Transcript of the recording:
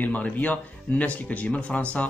المغربية، الناس اللي كتجي من فرنسا.